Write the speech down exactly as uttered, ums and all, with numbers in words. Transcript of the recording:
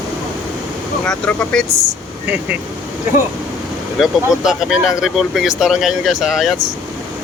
Mga tropa pits. Hello, pupunta kami ng Revolving Star ngayon guys sa Hayats.